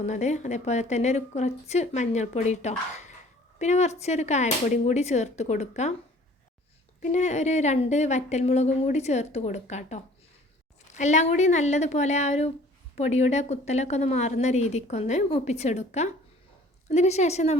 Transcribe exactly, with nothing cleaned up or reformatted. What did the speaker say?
അതേപോലെ തന്നെ ഒരു കുറച്ച് മഞ്ഞൾപ്പൊടി കേട്ടോ. പിന്നെ കുറച്ചൊരു കായപ്പൊടിയും കൂടി ചേർത്ത് കൊടുക്കാം. പിന്നെ ഒരു രണ്ട് വറ്റൽമുളകും കൂടി ചേർത്ത് കൊടുക്കാം കേട്ടോ. എല്ലാം കൂടി നല്ലതുപോലെ ആ ഒരു പൊടിയുടെ കുത്തലൊക്കെ ഒന്ന് മാറുന്ന രീതിക്കൊന്ന് മൂപ്പിച്ചെടുക്കുക. അതിനുശേഷം.